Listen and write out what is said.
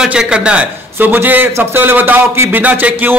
Check करना है। सो मुझे सबसे पहले बताओ कि बिना चेक किए।